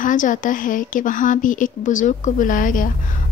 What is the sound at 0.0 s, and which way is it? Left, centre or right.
A woman's voice, left.